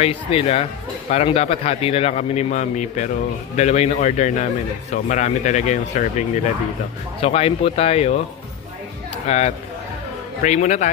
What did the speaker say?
Rice nila, parang dapat hati na lang kami ni Mami, pero dalawa yung na-order namin eh. So marami talaga yung serving nila dito. So kain po tayo at pray muna tayo.